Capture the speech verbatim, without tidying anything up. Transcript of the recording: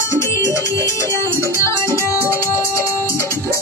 के अंगना।